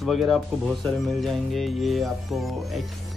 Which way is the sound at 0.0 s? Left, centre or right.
Centre.